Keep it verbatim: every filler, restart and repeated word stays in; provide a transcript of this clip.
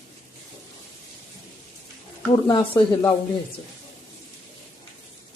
पूर्ण असं हे लावून घ्यायचं.